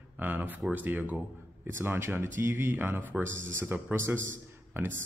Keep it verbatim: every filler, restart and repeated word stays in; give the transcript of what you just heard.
And of course, there you go. It's launching on the T V, and of course, it's the setup process, and it's